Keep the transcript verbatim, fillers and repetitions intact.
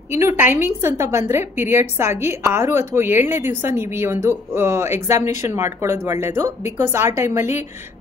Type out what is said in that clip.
ಇನ್ನು ಟೈಮಿಂಗ್ಸ್ ಅಂತ ಬಂದರೆ, ಪೀರಿಯಡ್ಸ್ ಆಗಿ ಆರು ಅಥವಾ ಏಳನೇ ದಿವಸ ನೀವು ಈ ಒಂದು ಎಕ್ಸಾಮಿನೇಷನ್ ಮಾಡ್ಕೊಳ್ಳೋದು ಒಳ್ಳೆಯದು. Because ಆ ಟೈಮಲ್ಲಿ.